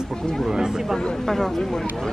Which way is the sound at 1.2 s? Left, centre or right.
Centre.